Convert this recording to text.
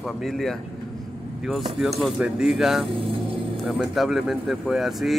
Familia, Dios los bendiga. Lamentablemente fue así.